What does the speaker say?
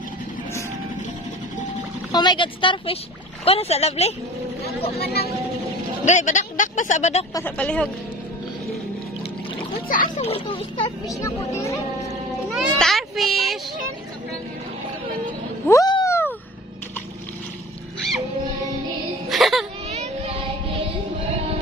Oh my God, starfish. Kuno sa lovely? Ako man ang Gay, badakdak pa sa palihog. Unsa asa mo tong starfish na ko dire? Starfish. Woo!